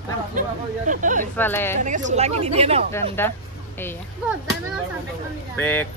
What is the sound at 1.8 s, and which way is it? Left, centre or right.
Speech, right.